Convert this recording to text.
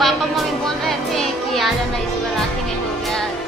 Papa mummy बोल रहे थे कि आ जाना इस बार राखी में हो गया।